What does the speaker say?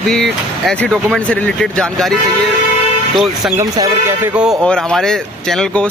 भी ऐसी डॉक्यूमेंट से रिलेटेड जानकारी चाहिए तो संगम साइबर कैफ़े को और हमारे चैनल को।